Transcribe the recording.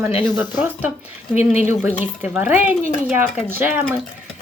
Мене любить просто, він не любить їсти варення ніяке, джеми.